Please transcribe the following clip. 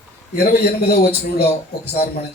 28వ వచనంలో ఒకసారి మనం.